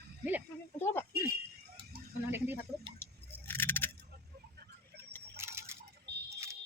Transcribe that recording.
বুঝলে? নাহলে এখান থেকে ভাত খাবো।